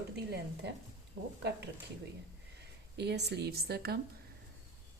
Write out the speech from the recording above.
دی لینتھ ہے اوہ گھٹ رکھی ہوئی ہے۔ ایہہ ہے سلیوز دا کم۔